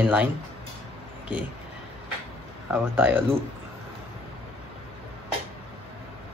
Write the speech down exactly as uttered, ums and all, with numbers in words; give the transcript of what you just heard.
Line. Okay, I will tie a loop.